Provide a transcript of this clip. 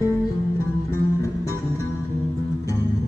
(no speech)